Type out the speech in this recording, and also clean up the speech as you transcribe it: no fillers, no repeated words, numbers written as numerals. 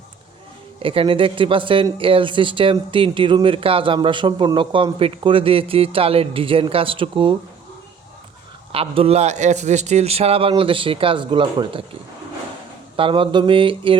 এখানে দেখতে পাচ্ছেন এল সিস্টেম তিনটি রুমের কাজ আমরা সম্পূর্ণ কমপ্লিট করে দিয়েছি। চালের ডিজাইন কাজটুকু আবদুল্লাহ এস স্টিল সারা বাংলাদেশে কাজগুলো করে থাকি। তার মাধ্যমে।